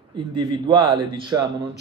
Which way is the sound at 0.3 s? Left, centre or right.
Centre.